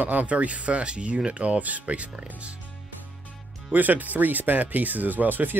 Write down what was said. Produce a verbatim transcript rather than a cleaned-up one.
Our very first unit of Space Marines. We also had three spare pieces as well, so if you